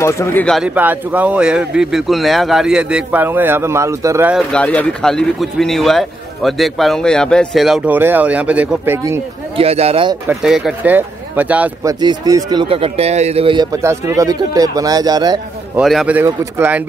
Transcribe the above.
मौसम की गाड़ी पे आ चुका हूँ। ये भी बिल्कुल नया गाड़ी है, देख पा रहे होंगे यहाँ पे माल उतर रहा है, गाड़ी अभी खाली भी कुछ भी नहीं हुआ है। और देख पा रहे होंगे यहाँ पे सेल आउट हो रहे हैं। और यहाँ पे देखो पैकिंग किया जा रहा है, कट्टे के कट्टे 50, 25, 30 किलो का कट्टे है। ये देखो ये 50 किलो का भी कट्टे बनाया जा रहा है। और यहाँ पे देखो कुछ क्लाइंट।